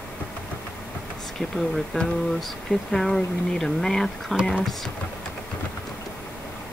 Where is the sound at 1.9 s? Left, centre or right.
Centre.